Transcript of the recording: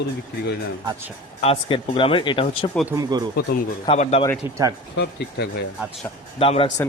গরু বিক্রি করি না। আচ্ছা, আজকের প্রোগ্রামের এটা হচ্ছে প্রথম গরু। প্রথম গরু। খাবার দাবারে ঠিকঠাক? সব ঠিকঠাক ভাইয়া। আচ্ছা, দাম রাখছেন?